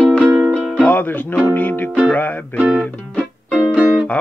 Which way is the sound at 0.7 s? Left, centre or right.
Left.